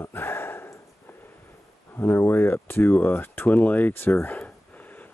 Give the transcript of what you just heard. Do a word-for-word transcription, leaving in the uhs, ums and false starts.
On our way up to uh, Twin Lakes or